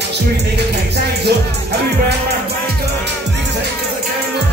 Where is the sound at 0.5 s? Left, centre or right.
Right.